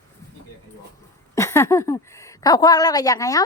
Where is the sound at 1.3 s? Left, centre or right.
Centre.